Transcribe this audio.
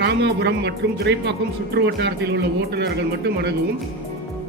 ராமாபுரம் மற்றும் துரைப்பாக்கம் சுற்று வட்டாரத்தில் உள்ள ஓட்டுநர்கள் மட்டும் அணுகவும்.